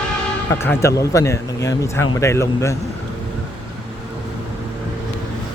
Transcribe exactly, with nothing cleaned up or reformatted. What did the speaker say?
อาคารจอดรถป่ะเนี่ย ตรงเนี้ยมีทางบันไดลงด้วย